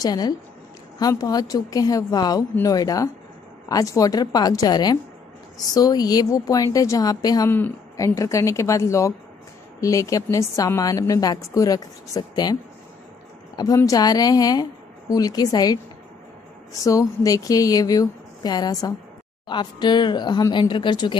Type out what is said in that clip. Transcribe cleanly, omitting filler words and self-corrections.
Channel. हम पहुंच चुके हैं वाव नोएडा। आज वाटर पार्क जा रहे हैं। ये वो पॉइंट है जहाँ पे हम एंटर करने के बाद लॉक लेके अपने सामान, अपने बैग्स को रख सकते हैं। अब हम जा रहे हैं पूल की साइड। देखिए ये व्यू प्यारा सा। आफ्टर हम एंटर कर चुके।